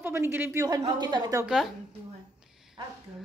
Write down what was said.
Pa man gilimpyuhan ko kita bitaw ka?